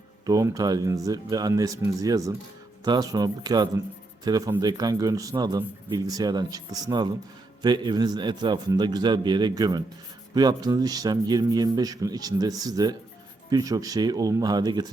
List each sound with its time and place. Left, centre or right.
0.3 s a man's voice: centre